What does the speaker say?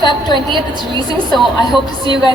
Feb 20th it's releasing, so I hope to see you guys.